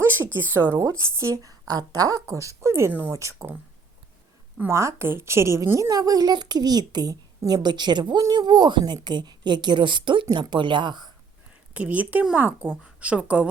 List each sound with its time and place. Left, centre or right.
0.0 s a sound: right
0.8 s a woman's voice: right
4.7 s a woman's voice: right
5.9 s a woman's voice: right
9.0 s speech: right
10.5 s speech: right
11.7 s a woman's voice: centre